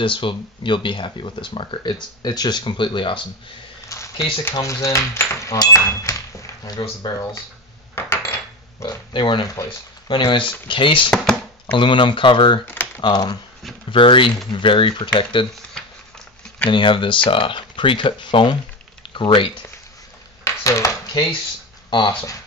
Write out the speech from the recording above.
You'll be happy with this marker. It's just completely awesome. Case it comes in, there goes the barrels, but they weren't in place. But anyways, case, aluminum cover, very, very protected. Then you have this pre-cut foam, great. So case, awesome.